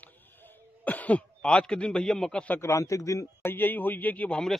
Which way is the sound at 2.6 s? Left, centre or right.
Left.